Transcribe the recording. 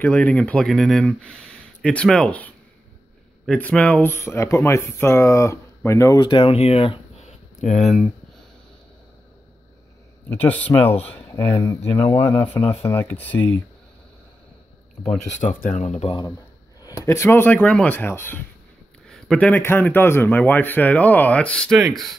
And plugging it in. It smells. It smells. I put my nose down here and it just smells. And you know what? Not for nothing, I could see a bunch of stuff down on the bottom. It smells like Grandma's house. But then it kind of doesn't. My wife said, oh, that stinks.